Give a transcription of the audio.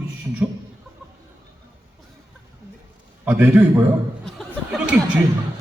진짜? 아, 내려 입어요? 이렇게 입지.